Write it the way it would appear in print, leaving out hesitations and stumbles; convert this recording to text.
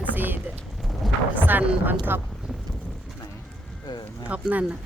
See the sun on top. ไหน เออแม่ Top นั่นน่ะ.